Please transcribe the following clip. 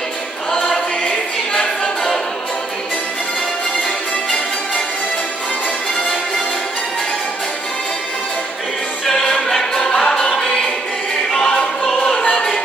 Az én szívem szomorodik. Üssön meg tovább a mély, akkor,